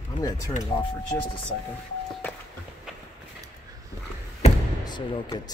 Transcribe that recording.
I'm going to turn it off for just a second so I don't get